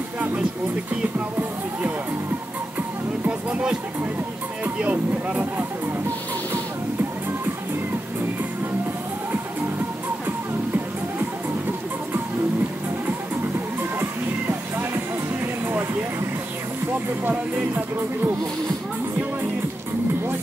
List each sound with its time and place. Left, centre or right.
0.2 s music: centre
3.3 s music: centre
4.6 s speech: centre
6.5 s music: right
17.2 s speech: right